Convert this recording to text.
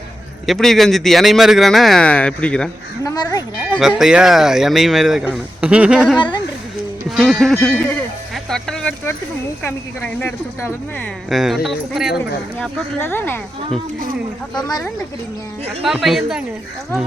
எப்படி இருக்கான் சித்தி? என்னை மாதிரி இருக்கிறானா எப்படி இருக்கிறான்? இந்த மாதிரி தான் இருக்கிறேன். ரத்தையா என்னை மாதிரி தான் இருக்கிறானே. அது மாதிரி தான் இருக்குது. தொட்டல் எடுத்து எடுத்து இப்போ மூக்கு அமைக்கிறேன். என்ன எடுத்து விட்டாலுமே தொட்டல் குப்பரையாக தான் பண்ணுவேன். நீ அப்பா பிள்ளை தானே? அப்பா மாதிரி தான் இருக்கிறீங்க. அப்பா பையன் தாங்க.